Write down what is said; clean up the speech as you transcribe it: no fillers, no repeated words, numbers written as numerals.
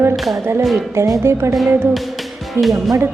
ఖాతాలో ఇట్టనేదే పడలేదు. ఈ అమ్మడు.